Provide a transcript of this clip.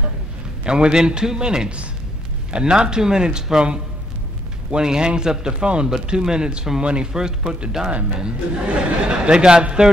And within 2 minutes, and not 2 minutes from when he hangs up the phone, but 2 minutes from when he first put the dime in, they got